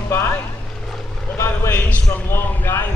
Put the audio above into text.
By. Well, by the way, he's from Long Island.